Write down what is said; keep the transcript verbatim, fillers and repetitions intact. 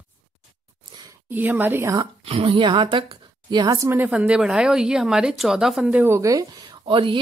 ये हमारे यहाँ यहाँ तक, यहाँ से मैंने फंदे बढ़ाए और ये हमारे चौदह फंदे हो गए। और ये।